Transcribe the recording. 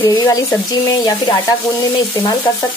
Gravy वाली सब्जी में या फिर आटा गूंदने में इस्तेमाल कर सकते।